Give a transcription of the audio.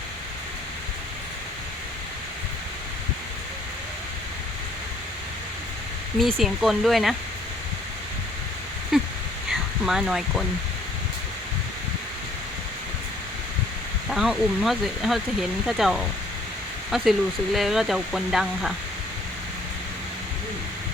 มีเสียงกรนด้วยนะ หมาน้อยกรน ถ้าเฮาอุ้ม เฮาจะเห็นเขาเจ้า เฮาสิรู้สึกเลยว่าเขาเจ้ากรนดังค่ะ